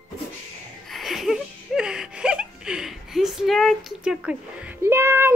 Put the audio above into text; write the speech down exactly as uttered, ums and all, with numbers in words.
Сладкий такой. Ля.